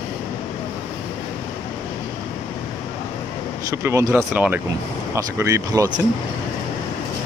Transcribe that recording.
সুপ্রিয় বন্ধুরা, আসসালামু আলাইকুম। আশা করি ভালো আছেন।